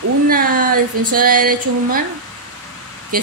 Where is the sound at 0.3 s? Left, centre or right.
Right.